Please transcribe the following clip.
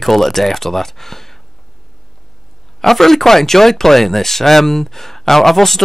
Call it a day after that. I've really quite enjoyed playing this. I've also